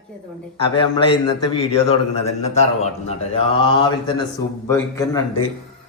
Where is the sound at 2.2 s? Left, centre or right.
Centre.